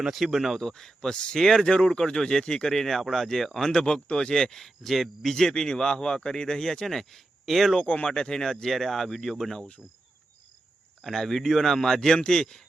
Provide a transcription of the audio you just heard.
નથી બનાવતો, પણ શેર જરૂર કરજો, જેથી કરીને આપણા જે અંધભક્તો છે, જે બીજેપીની વાહ વાહ કરી રહ્યા છે ને, એ લોકો માટે થઈને અત્યારે આ વિડીયો બનાવું છું. અને આ વિડીયોના માધ્યમથી.